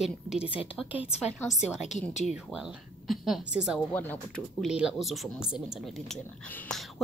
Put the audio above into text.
Then Didi said, "Okay, it's fine, I'll see what I can do." Well, sizawubona ukuthi uLeila uzovuma ukusebenza noLintle na.